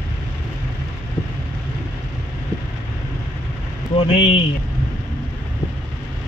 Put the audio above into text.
वो नहीं।